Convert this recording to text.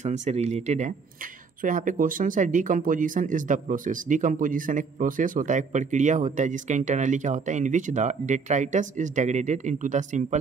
से रिलेटेड है। सो यहाँ पे क्वेश्चन है decomposition is the process. Decomposition एक प्रोसेस होता है, एक प्रक्रिया होता है जिसका इंटरनली क्या होता है, in which the detritus is degraded into the simple